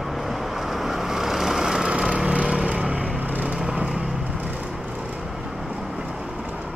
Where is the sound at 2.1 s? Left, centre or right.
Right.